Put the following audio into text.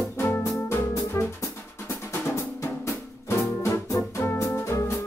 (no speech)